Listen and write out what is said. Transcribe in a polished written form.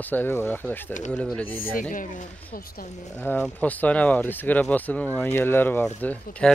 Evi var arkadaşlar. Öyle böyle değil yani. Sigara, postane. Ha, postane vardı, sigara basılan yerler vardı.